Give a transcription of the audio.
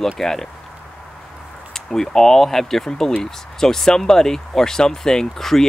Look at it. We all have different beliefs. So somebody or something created.